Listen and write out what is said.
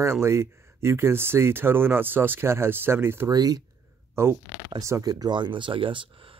Currently, you can see Totally Not Suscat has 73. Oh, I suck at drawing this, I guess.